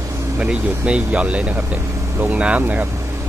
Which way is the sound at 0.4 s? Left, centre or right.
Centre.